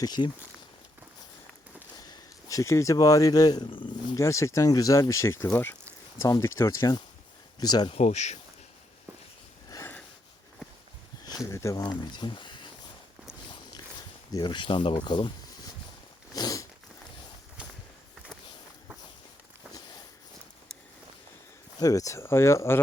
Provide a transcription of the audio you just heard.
Çekeyim. Şekil itibariyle gerçekten güzel bir şekli var. Tam dikdörtgen. Güzel, hoş. Şöyle devam edeyim. Diğer uçtan da bakalım. Evet,